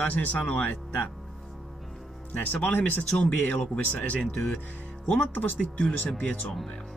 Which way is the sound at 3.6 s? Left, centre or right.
Left.